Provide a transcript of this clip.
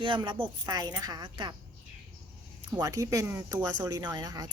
ชื่อมระบบไฟนะคะกับ หัวที่เป็นตัว solenoid นะคะ